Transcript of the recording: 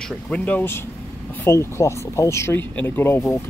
Electric windows, a full cloth upholstery in a good overall